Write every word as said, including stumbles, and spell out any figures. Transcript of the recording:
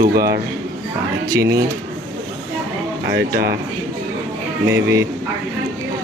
Sugar, চিনি, আর এটা maybe.